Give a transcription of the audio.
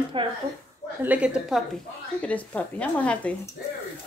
Purple. And look at the puppy. Look at this puppy. I'm gonna have to.